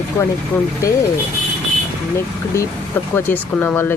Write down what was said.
ఎక్కువ నెక్ ఉంటే neck deep తక్కువ చేసుకున్న వాళ్ళకి.